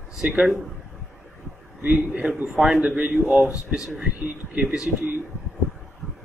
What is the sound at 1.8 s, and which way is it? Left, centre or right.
A man's voice, right.